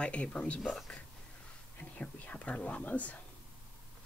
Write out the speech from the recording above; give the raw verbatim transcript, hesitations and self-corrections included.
Abrams book. And here we have our llamas.